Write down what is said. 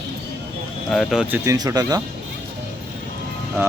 এটা হচ্ছে 300 টাকা।